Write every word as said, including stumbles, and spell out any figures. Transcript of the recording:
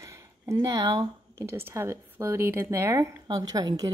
And now you can just have it floating in there. I'll try and get